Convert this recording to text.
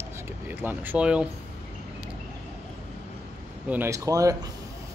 Let's get the Atlantis Royal. Really nice quiet.